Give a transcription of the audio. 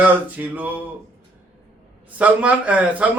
ছিল। সালমান।